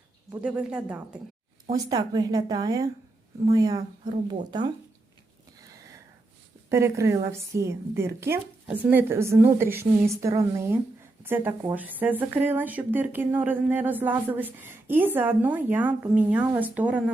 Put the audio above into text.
Буде виглядати. Ось так виглядає моя робота. Перекрила всі дирки з внутрішньої сторони. Це також все закрила, щоб дирки не розлазились. І заодно я поміняла сторону.